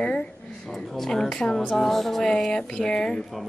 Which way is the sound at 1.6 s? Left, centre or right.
Centre.